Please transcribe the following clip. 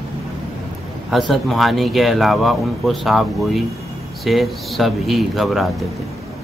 हसरत मोहानी के अलावा उनको साफ गोई से सब ही घबराते थे।